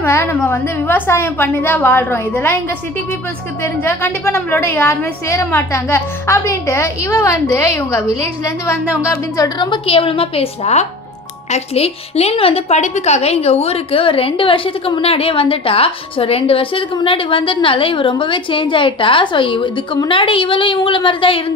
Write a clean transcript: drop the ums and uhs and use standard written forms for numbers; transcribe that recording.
நம்ம வந்து விவசாயம் பண்ணி தான் வாழ்கிறோம். இதெல்லாம் எங்கள் சிட்டி பீப்புள்ஸ்க்கு தெரிஞ்சால் கண்டிப்பாக நம்மளோட யாருமே சேர மாட்டாங்க அப்படின்ட்டு இவ வந்து இவங்க வில்லேஜ்லேருந்து வந்தவங்க அப்படின்னு சொல்லிட்டு ரொம்ப கேவலமாக பேசுகிறா. ஆக்சுவலி லின் வந்து படிப்புக்காக எங்கள் ஊருக்கு ஒரு 2 வருஷத்துக்கு முன்னாடியே வந்துட்டா. ஸோ 2 வருஷத்துக்கு முன்னாடி வந்ததுனால இவ ரொம்பவே சேஞ்ச் ஆயிட்டா. ஸோ இதுக்கு முன்னாடி இவளும் இவங்கள மாதிரி தான் இருந்தா.